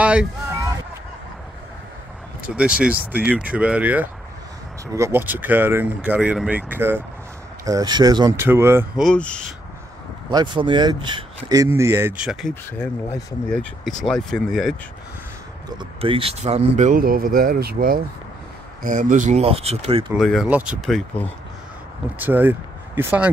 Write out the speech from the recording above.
Bye. So this is the YouTube area. So we've got What's Occurring, Gary and Amika, Shares on Tour, us, Life on the Edge, In the Edge. I keep saying Life on the Edge. It's Life in the Edge. Got the Beast van build over there as well. There's lots of people here, lots of people. But you find